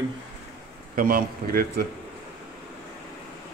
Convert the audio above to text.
Хамам, погреться.